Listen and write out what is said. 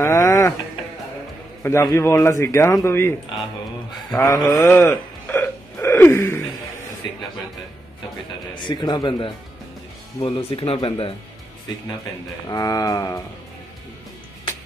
हाँ, पंजाबी बोलना सीख गया हूँ तू भी। आहो। आहो। सीखना पड़ता है सबके साथ रहने। सीखना पैंदा है। बोलो, सीखना पैंदा है। सीखना पैंदा है। हाँ।